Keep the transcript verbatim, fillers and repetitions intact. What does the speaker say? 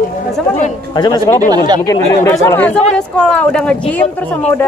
Azam mana ya? Azam udah sekolah belum, Bun? Mungkin udah, udah sekolah. Azam, Azam udah sekolah, udah nge-gym, terus sama udah.